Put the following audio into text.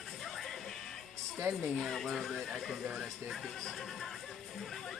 Extending it a little bit, I can go that staircase.